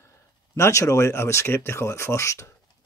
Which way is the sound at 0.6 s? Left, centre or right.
Left.